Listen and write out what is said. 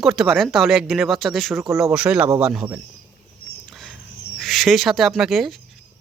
করতে পারেন, তাহলে একদিনের বাচ্চাদের শুরু করলে অবশ্যই লাভবান হবেন। সেই সাথে আপনাকে